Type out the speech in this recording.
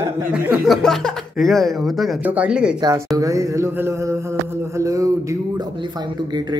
हे काय होतं का? तो काढली काय? Hello hello hello hello hello hello dude, आपली 5 to get.